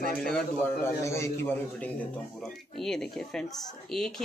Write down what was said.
नहीं मिलेगा दोबारा डालने का, एक ही बार में फिटिंग देता हूँ पूरा। ये देखिए फ्रेंड्स, एक ही।